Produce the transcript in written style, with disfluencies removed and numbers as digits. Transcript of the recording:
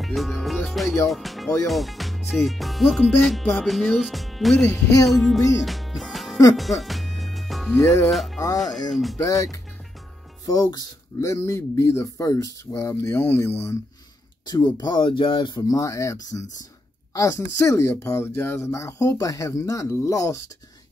That's right, y'all. All y'all say, welcome back, Bobby Mills. Where the hell you been? Yeah, I am back. Folks, let me be the first, well, I'm the only one, to apologize for my absence. I sincerely apologize, and I hope I have not lost